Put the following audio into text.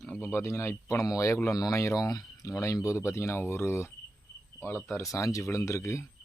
அப்போ பார்த்தீங்கன்னா இப்போ நம்ம வயக்குள்ளே நுழையிறோம். நுழையும் போது பார்த்தீங்கன்னா ஒரு வாழைத்தார் சாஞ்சு விழுந்திருக்கு.